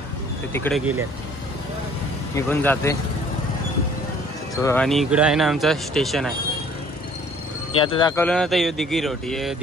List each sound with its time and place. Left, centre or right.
0.5 s speech: centre
2.3 s speech: centre
4.6 s speech: centre
7.8 s speech: centre
8.3 s speech: centre